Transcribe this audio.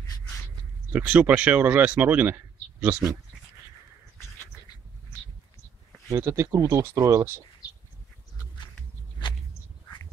Так все, прощай урожай смородины, Жасмин. Это ты круто устроилась.